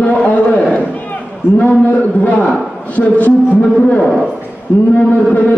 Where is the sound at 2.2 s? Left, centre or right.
Left.